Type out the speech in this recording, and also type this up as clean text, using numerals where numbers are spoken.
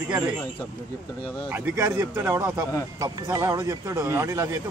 అధికారి చెప్తాడు, ఎవడో తప్పు సలహా ఎవడో చెప్తాడు, ఎవడో ఇలా చేస్తే.